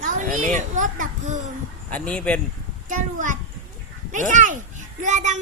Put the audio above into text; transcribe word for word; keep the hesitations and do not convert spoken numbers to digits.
แล้วนี่รถดับเพลิง อันนี้เป็น จรวด ไม่ใช่ เรือดำ